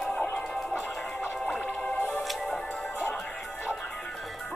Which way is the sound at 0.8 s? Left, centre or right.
Left.